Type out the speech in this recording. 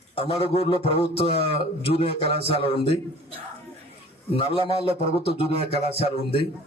అమడగూరులో ప్రభుత్వ జూనియర్ కళాశాల ఉంది, నల్లమాల్లో ప్రభుత్వ జూనియర్ కళాశాల ఉంది.